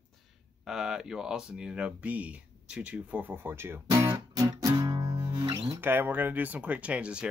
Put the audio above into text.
You will also need to know B, 2 2 4 4 4 2. Okay, and we're going to do some quick changes here.